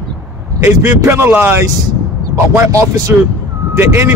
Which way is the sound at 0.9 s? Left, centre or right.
Right.